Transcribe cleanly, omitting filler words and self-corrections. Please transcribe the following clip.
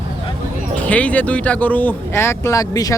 এই যে দুইটা গরু 1,20,000।